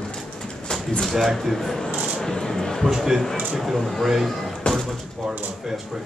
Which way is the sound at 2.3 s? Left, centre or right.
Centre.